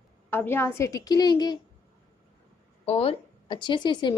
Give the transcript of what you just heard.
अब यहाँ से टिक्की लेंगे और अच्छे से इसे।